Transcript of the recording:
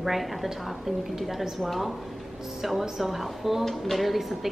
Right at the top, then you can do that as well. So, so helpful. Literally something